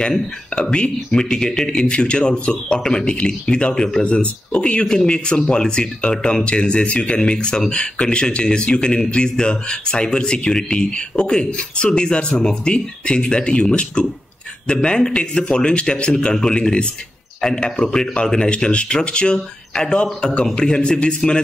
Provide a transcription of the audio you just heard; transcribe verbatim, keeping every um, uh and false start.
Can uh, be mitigated in future also automatically without your presence. Okay, you can make some policy uh, term changes, you can make some condition changes, you can increase the cyber security. Okay, so these are some of the things that you must do. The bank takes the following steps in controlling risk: an appropriate organizational structure, adopt a comprehensive risk management.